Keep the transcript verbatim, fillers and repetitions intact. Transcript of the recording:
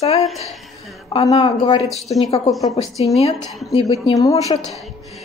Она говорит, что никакой пропасти нет и быть не может.